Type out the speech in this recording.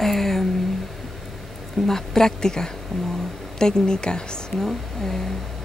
Más prácticas, como técnicas, ¿no?